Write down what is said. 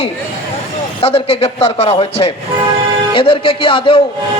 তাদেরকে গ্রেপ্তার করা হয়েছে। এদেরকে কি আদৌ?